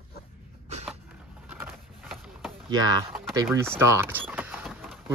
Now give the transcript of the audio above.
Yeah, they restocked.